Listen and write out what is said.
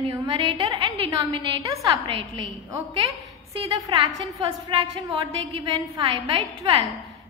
Numerator and denominator separately. Okay. See the fraction, first fraction what they given, 5 by 12.